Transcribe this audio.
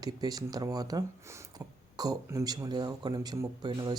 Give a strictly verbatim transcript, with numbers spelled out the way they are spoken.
తిప్పేసిన తర్వాత ఒక్క నిమిషం లేదా ఒక నిమిషం ముప్పై నలభై.